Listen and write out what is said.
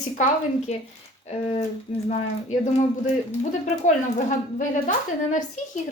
Цікавинки. Не знаю, я думаю, буде прикольно виглядати не на всіх.